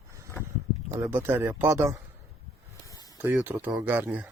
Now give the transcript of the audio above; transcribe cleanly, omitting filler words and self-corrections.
Ale bateria pada. To jutro to ogarnię.